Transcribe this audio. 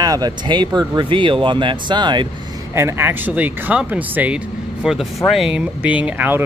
Have a tapered reveal on that side and actually compensate for the frame being out of.